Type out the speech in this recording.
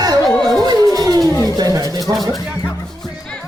โอ้ยใจหายใจคว่ำ